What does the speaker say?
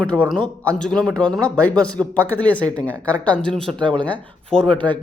வரணும். 5 கிலோமீட்டர் வந்தோம்னா பைபாஸுக்கு பக்கத்துலேயே சைட்டுங்க. கரெக்டாக 5 நிமிஷம் ட்ராவலுங்க. 4 way track.